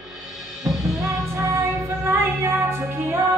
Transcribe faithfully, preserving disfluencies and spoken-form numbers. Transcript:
僕ら Time Flyer Tokyo.